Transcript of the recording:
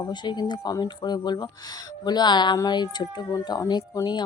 অবশ্যই কিন্তু কমেন্ট করে বলো। আর আমার এই ছোট্ট বোনটা অনেকক্ষণই।